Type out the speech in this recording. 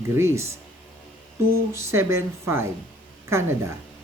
Greece. 275, Canada.